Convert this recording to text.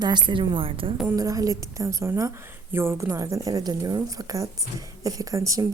Derslerim vardı. Onları hallettikten sonra yorgun argın eve dönüyorum. Fakat Efekan için